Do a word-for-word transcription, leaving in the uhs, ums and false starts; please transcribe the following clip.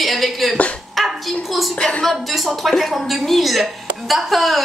Avec le King Pro Super Mob deux cent trois quarante-deux mille Vapeur.